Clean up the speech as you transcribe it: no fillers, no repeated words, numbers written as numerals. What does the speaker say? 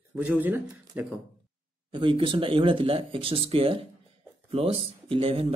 ବୁଝି ହେଉଛି ନା? ଦେଖ, ଇକ୍ୱେସନଟା ଏଇଭଳିଆ ଥିଲା, x square plus 11।